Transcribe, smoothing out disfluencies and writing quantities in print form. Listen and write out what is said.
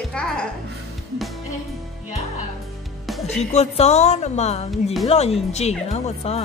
Tsis kua txob no mas yim loj yim ntsim no kua txob.